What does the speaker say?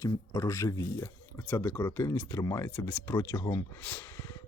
Рожевіє. Оця декоративність тримається десь протягом.